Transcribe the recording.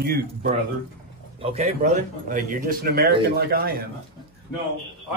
You, brother. Okay, brother. Like, you're just an American like I am. No.